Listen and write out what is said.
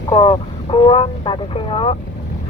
구원 받으세요.